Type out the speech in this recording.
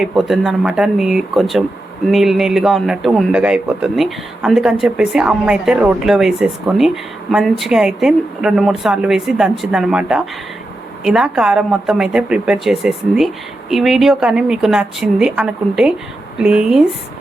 అయిపోతుంది అనమాట. కొంచెం నీళ్ళు నీళ్ళుగా ఉన్నట్టు ఉండగా అయిపోతుంది. అందుకని చెప్పేసి అమ్మ అయితే రోట్లో వేసేసుకొని మంచిగా అయితే 2-3 సార్లు వేసి దంచిందనమాట. ఇలా కారం మొత్తం అయితే ప్రిపేర్ చేసేసింది. ఈ వీడియో కానీ మీకు నచ్చింది అనుకుంటే ప్లీజ్.